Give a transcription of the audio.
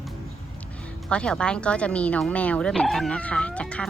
เพราะแถวบ้านก็จะมีน้องแมวด้วยเหมือนกันนะคะ จากข้าง